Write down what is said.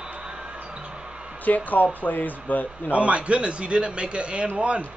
Can't call plays, but, you know. Oh, my goodness, he didn't make it and one.